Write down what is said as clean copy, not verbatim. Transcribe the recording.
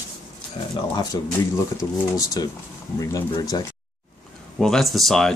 And I'll have to re-look at the rules to remember exactly. Well, that's the side.